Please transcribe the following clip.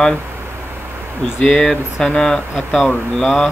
Uzair, Sana, Ataullah.